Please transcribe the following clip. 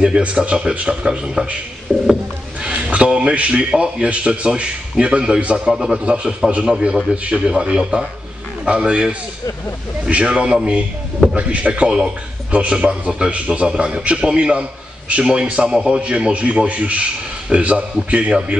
Niebieska czapeczka w każdym razie. Kto myśli, o jeszcze coś, nie będę już zakładał, bo to zawsze w Parzynowie robię z siebie wariota, ale jest zielono mi jakiś ekolog, proszę bardzo, też do zabrania. Przypominam, przy moim samochodzie możliwość już zakupienia biletu.